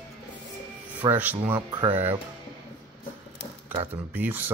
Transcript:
Fresh lump crab. Got them beef.